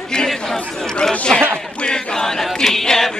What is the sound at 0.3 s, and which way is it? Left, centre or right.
Chatter, centre.